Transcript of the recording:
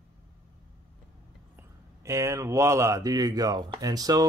And voila, there you go. And so